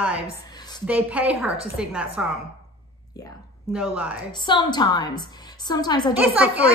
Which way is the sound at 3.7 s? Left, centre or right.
Centre.